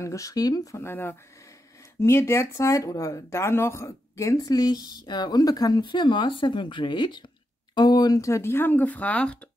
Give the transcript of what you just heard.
Angeschrieben von einer mir derzeit oder da noch gänzlich unbekannten Firma, Seventh Grade. Und die haben gefragt,